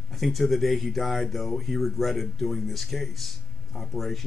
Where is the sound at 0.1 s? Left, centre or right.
Centre.